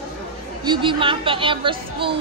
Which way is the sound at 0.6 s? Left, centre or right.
Centre.